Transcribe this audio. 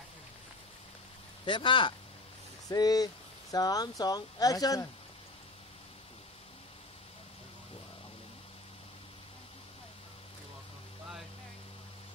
เทป 5 4 3 2 action.